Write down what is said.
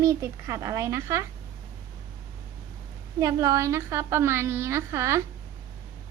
มีติดขัดอะไรนะคะ เรียบร้อยนะคะ ประมาณนี้นะคะ